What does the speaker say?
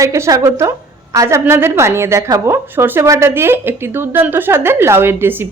সবাইকে স্বাগত। আজ আপনাদের বানিয়ে দেখাবো সর্ষে বাটা দিয়ে একটি দুর্দান্ত স্বাদের লাউয়ের রেসিপি।